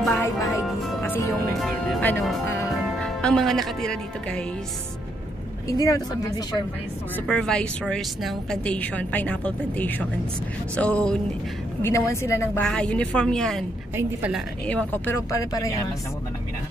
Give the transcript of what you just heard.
Bahay-bahay dito kasi yung ano, ang mga nakatira dito, guys, hindi naman to subdivision, supervisors ng plantation, pineapple plantations. So, ginawan sila ng bahay, uniform yan. Ay, hindi pala, ewan ko, pero pare-parehas.